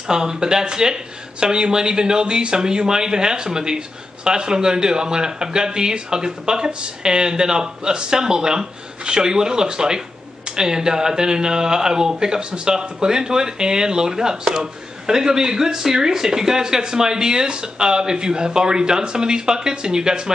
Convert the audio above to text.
But that's it. Some of you might even know these. Some of you might even have some of these. So that's what I'm going to do. I've got these. I'll get the buckets, and then I'll assemble them, show you what it looks like, and then I will pick up some stuff to put into it and load it up. So I think it'll be a good series. If you guys got some ideas, if you have already done some of these buckets and you've got some